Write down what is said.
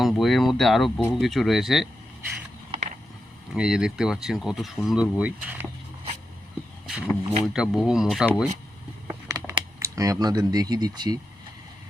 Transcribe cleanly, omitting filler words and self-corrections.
বইয়ের মধ্যে আরও বহু কিছু রয়েছে। এই যে দেখতে পাচ্ছেন কত সুন্দর বই। বইটা বহু মোটা বই, আমি আপনাদের দেখিয়ে দিচ্ছি।